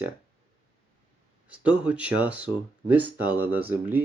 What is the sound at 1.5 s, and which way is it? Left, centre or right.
Speech, centre.